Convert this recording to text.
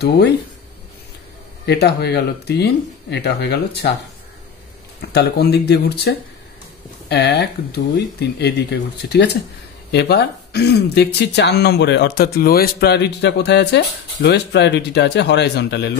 2, এটা হয়ে গেল 3, এটা হয়ে গেল 4। তাহলে কোন দিক দিয়ে ঘুরছে? 1 2 3, এইদিকে ঘুরছে, ঠিক আছে। এবার দেখছি 4 নম্বরে, অর্থাৎ লোয়েস্ট প্রায়োরিটিটা কোথায় আছে? লোয়েস্ট প্রায়োরিটিটা আছে হরাইজন্টালে।